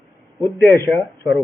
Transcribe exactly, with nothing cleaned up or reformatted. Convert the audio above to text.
ಉದ್ದೇಶ ಸ್ವರೂಪ.